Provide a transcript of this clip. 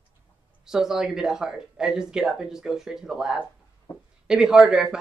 So it's not like it'd be that hard. I just get up and just go straight to the lab. It'd be harder if my